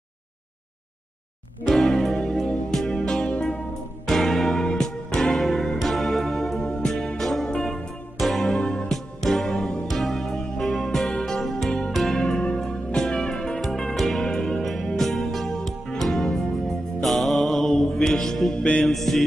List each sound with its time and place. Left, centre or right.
1.7 s music: centre
4.0 s music: centre
4.6 s music: centre
12.2 s music: centre
17.0 s mantra: centre
17.9 s music: centre
18.6 s music: left
18.9 s music: centre